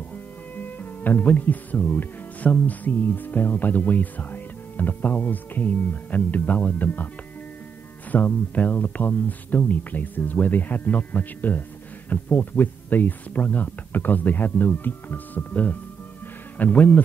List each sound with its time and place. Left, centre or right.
0.1 s speech: left
8.1 s speech: left